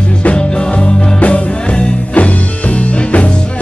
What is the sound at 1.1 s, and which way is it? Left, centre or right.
Music, left.